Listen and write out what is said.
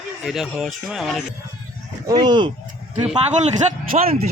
এটা হওয়ার সময় আমার ও তুই পাগল নাকি? সরেন।